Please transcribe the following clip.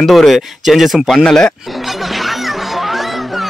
எந்த ஒரு சேஞ்சஸும் பண்ணலை.